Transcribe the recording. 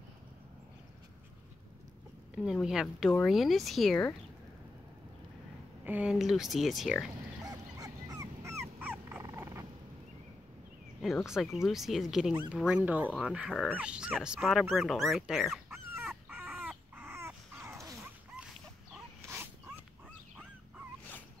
And then we have Dorian is here, and Lucy is here. And it looks like Lucy is getting brindle on her. She's got a spot of brindle right there.